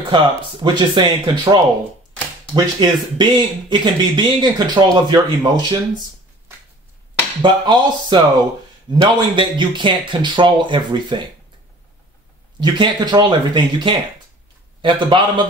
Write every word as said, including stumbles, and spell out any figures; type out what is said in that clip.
Cups, which is saying control, which is being, it can be being in control of your emotions, but also knowing that you can't control everything. You can't control everything. You can't. At the bottom of